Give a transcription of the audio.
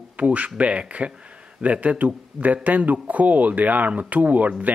Push back, that tend to call the arm toward